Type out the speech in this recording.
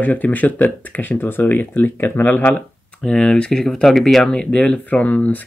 Försökte med köttet, kanske inte var så jättelyckat, men i alla fall. Vi ska försöka få tag i bean. Det är väl från